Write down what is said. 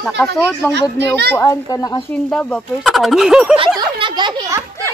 Nakasud manggod ni upuan ka ng asyenda ba first time. Adong na gani after.